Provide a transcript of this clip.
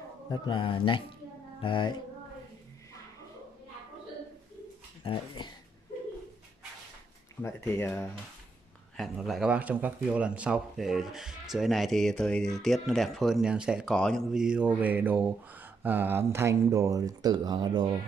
Rất là nhanh. Đấy. Đấy. Vậy thì hẹn gặp lại các bác trong các video lần sau. Để dưới này thì thời tiết nó đẹp hơn, em sẽ có những video về đồ âm thanh, đồ điện tử hoặc là đồ.